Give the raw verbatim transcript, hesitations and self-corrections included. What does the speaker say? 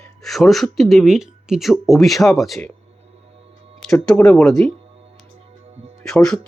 সরস্বতী দেবীর কিছু অভিশাপ আছে, ছোট্ট করে বলে দিই। সরস্বতী।